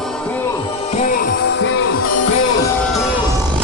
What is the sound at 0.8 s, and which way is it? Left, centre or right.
Music, left.